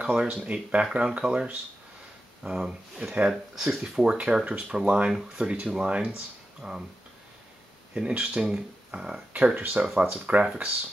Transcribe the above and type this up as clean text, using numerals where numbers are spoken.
Colors and 8 background colors. It had 64 characters per line, 32 lines. An interesting character set with lots of graphics.